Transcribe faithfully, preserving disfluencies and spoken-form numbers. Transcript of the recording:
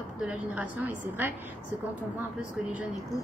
De la génération, et c'est vrai, c'est quand on voit un peu ce que les jeunes écoutent.